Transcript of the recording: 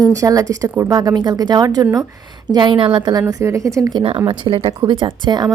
ইনশাআল্লাহ চেষ্টা করবো আগামীকালকে যাওয়ার জন্য। জানি না আল্লাহ তাআলা নসিবে রেখেছেন কিনা। আমার ছেলেটা খুবই চাচ্ছে।